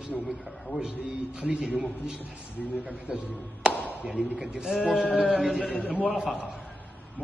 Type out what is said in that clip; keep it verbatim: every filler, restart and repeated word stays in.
شنو هما الحوايج اللي تخليتي عليهم ما كنتيش كتحس بانك محتاج لهم، يعني ملي كدير ال sport شي حاجة تخليتي عليها؟ المرافقة.